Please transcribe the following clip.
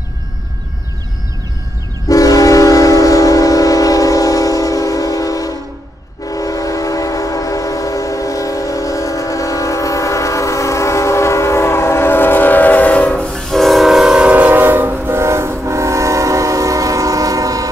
(no speech)